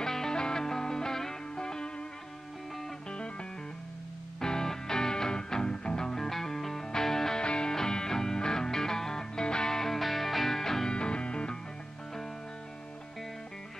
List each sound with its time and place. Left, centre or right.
0.0 s music: centre
4.4 s music: centre
7.4 s music: left
11.0 s music: left